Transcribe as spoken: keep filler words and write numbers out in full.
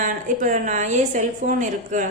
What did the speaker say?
இப்போ நான் ஏன் செல்ஃபோன் இருக்கு.